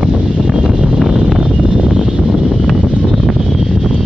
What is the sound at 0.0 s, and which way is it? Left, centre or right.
Wind noise, centre.